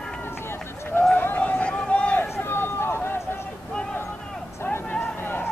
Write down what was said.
Izjednačena borba za prvo mesto između veslačkog kluba Crvena zvezda.